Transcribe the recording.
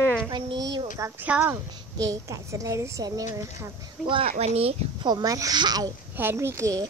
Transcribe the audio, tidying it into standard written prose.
วันนี้อยู่กับช่องเก๋ไก่สไลด์ Channel นะครับ ว่าวันนี้ผมมาถ่ายแทนพี่เก๋